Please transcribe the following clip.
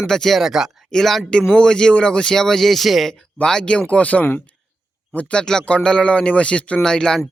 చేరక ఇలాంటి మూగజీవులకు సేవ చేసే భాగ్యం కోసం ముచ్చట్ల కొండలలో నివసిస్తున్న ఇలాంటి.